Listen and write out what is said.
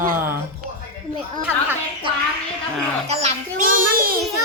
ทำผัก กะหล่ำปี